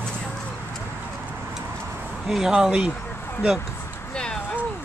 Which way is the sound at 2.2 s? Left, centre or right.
Centre.